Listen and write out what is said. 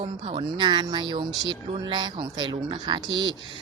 ผลงานมายงชิดรุ่นแรกของสายลุงนะคะที่